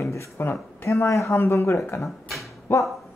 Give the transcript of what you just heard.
いんですけど、この手前半分ぐらいかなは。